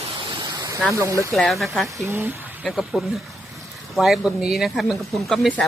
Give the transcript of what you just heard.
น้ำลงลึกแล้วนะคะ ทิ้งแมงกะพรุน ไว้บนนี้นะคะแมงกะพรุนก็ไม่สา